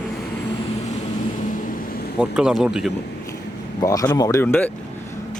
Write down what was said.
Work നടന്നുകൊണ്ടിരിക്കുന്നു. വാഹനം അവിടെയുണ്ട്.